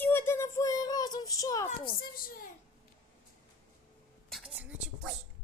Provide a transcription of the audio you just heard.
Йде на двоє разом в шафу. Так, все вже. Так, це начебто.